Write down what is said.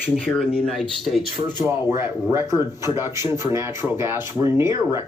Here in the United States. First of all, we're at record production for natural gas. We're near record.